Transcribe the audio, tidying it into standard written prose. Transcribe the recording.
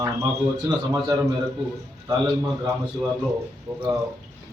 మాకు వచ్చిన సమాచారం మేరకు తాలెల్మ గ్రామ శివార్లో ఒక